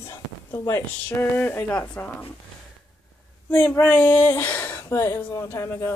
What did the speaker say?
The white shirt I got from Lane Bryant, but it was a long time ago.